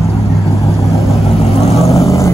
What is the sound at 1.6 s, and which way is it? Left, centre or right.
Vehicle, centre.